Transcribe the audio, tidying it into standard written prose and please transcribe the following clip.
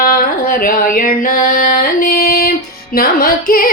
நாராயணனே நமக்கே.